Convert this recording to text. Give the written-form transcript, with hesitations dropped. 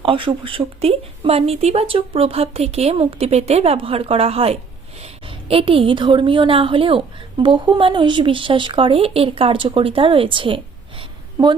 অশুভ শক্তি বা নেতিবাচক প্রভাব থেকে মুক্তি পেতে ব্যবহার করা হয়। এটি ধর্মীয় না হলেও বহু মানুষ বিশ্বাস করে এর কার্যকারিতা রয়েছে।